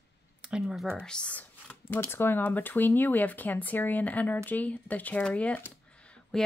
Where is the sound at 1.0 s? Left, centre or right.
Centre.